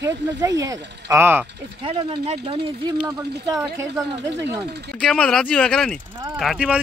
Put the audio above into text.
खेत में जाई है। हाँ। इस खेड़े में नेट ढोणी जीमना पण बेचारा खेत में ले जाई। के मत राजी होया करे नी। हाँ। घाटी बात।